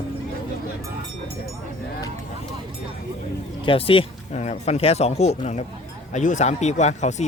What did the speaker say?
แคลซี่นะครับฟันแท้สองคู่พี่น้องครับอายุ 3 ปีกว่าเขา4